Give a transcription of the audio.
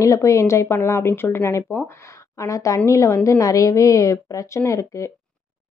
தண்ணியில் போய் என்ஜாய் பண்ணலாம் அப்படின்னு சொல்லிட்டு நினைப்போம். ஆனால் தண்ணியில் வந்து நிறையவே பிரச்சனை இருக்குது.